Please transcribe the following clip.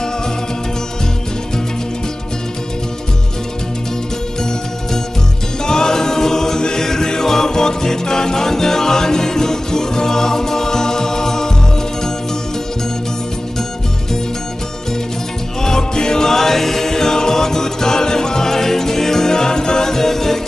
Dau ciri wavokita na dela ni Nukurama. Au kilai yaloqu tale mai niu yadra cece.